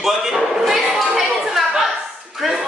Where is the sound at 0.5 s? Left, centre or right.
Centre.